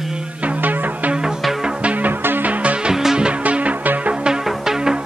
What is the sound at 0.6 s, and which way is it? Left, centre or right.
Music, right.